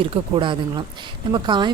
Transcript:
இருக்கக்கூடாதுங்களாம். நம்ம காய.